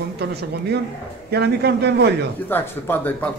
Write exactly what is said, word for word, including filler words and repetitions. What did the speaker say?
των νοσοκομείων για να μην κάνουν το εμβόλιο. Κοιτάξτε, πάντα υπάρχουν.